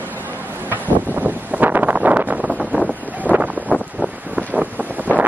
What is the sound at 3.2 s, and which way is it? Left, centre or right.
Wind, right.